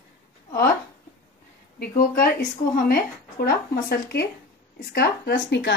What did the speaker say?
और भिगोकर इसको हमें थोड़ा मसल के इसका रस निकाल।